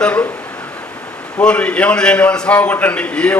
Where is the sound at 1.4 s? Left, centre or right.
Centre.